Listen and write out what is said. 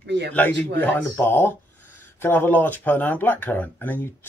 lady behind the bar, can I have a large Pernod and blackcurrant? And then you